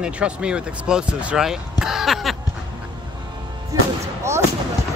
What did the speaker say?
They trust me with explosives, right? Dude, it's awesome.